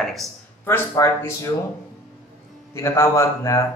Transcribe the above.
First part is yung tinatawag na